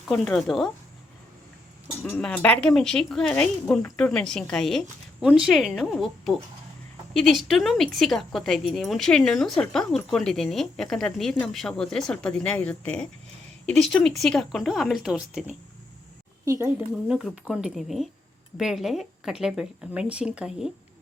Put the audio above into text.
ಕೊಂಡಿರೋದು ಬ್ಯಾಡಗಿ ಮೆಣಸಿನ್ಕಾಯಿ, ಗುಂಟೂರು ಮೆಣಸಿನ್ಕಾಯಿ, ಹುಣಸೆಹಣ್ಣು, ಉಪ್ಪು, ಇದಿಷ್ಟನ್ನು ಮಿಕ್ಸಿಗೆ ಹಾಕ್ಕೋತಾ ಇದ್ದೀನಿ. ಹುಣಸೆಹಣ್ಣು ಸ್ವಲ್ಪ ಹುರ್ಕೊಂಡಿದ್ದೀನಿ, ಯಾಕಂದರೆ ಅದು ನೀರಿನ ಅಂಶ ಹೋದರೆ ಸ್ವಲ್ಪ ದಿನ ಇರುತ್ತೆ. ಇದಿಷ್ಟು ಮಿಕ್ಸಿಗೆ ಹಾಕ್ಕೊಂಡು ಆಮೇಲೆ ತೋರಿಸ್ತೀನಿ. ಈಗ ಇದನ್ನು ನುಣ್ಣಗೆ ರುಬ್ಕೊಂಡಿದ್ದೀವಿ. ಬೇಳೆ, ಕಡಲೆಬೇಳೆ, ಮೆಣಸಿನ್ಕಾಯಿ.